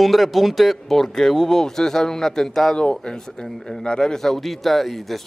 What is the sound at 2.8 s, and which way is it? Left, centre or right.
Speech, left.